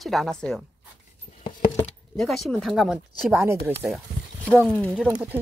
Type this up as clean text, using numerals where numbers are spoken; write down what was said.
않았어요. 내가 심은 단감은 집 안에 들어있어요. 주렁주렁 붙어.